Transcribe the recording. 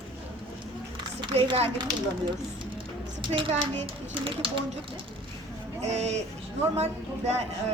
Sprey verni kullanıyoruz. Sprey verni içindeki boncuk normal ben,